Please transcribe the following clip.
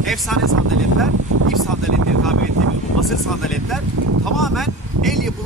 Efsane sandaletler, ip sandaletleri tabir ettiğimiz bu hasır sandaletler tamamen el yapımı.